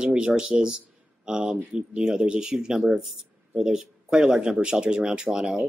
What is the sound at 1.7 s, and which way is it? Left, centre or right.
Speech, centre.